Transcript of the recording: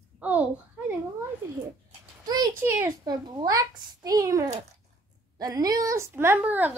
Oh, I think I like it here. 3 cheers for Black Steamer, the newest member of